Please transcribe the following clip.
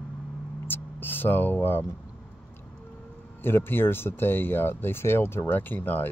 So it appears that they failed to recognize